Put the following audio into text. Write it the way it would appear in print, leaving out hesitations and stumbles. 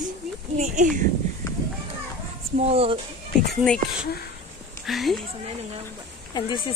Small picnic. And this is